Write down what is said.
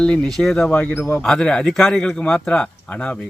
ನಿಷೇಧವಾಗಿರುವ, ಆದರೆ ಅಧಿಕಾರಿಗಳಿಗೆ ಮಾತ್ರ ಹಣ ಬೇಕು.